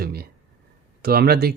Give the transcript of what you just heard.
তো আমরা।